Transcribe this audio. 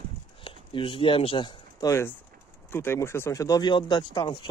Już wiem, że to jest, tutaj muszę sąsiadowi oddać, tam z